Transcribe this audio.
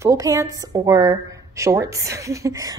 Full pants or shorts.